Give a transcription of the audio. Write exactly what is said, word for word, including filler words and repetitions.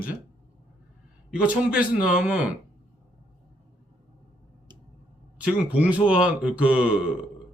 이거 첨부해서 나오면 지금 공소한 그.